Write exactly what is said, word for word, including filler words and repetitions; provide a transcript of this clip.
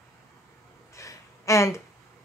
And